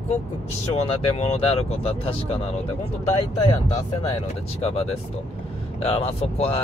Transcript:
ごく希少な出物であることは確かなので、本当代替案出せないので、近場ですと。だからまあそこは。